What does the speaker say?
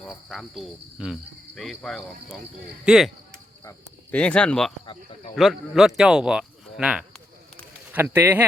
ออกสามตัว อืม เตะควายออกสองตัว ติ ครับ เป็นจังซั่นบ่ ครับตะเกา รถเจ้าบ่น่ะคันเตะแฮ